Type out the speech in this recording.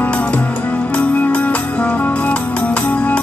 (no speech)